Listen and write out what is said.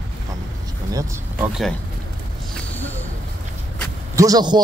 Tam już koniec? Okej. Dużo.